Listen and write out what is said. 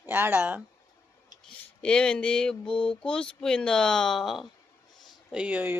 యాడా ఏమైంది? కూసిపోయిందా? అయ్యో.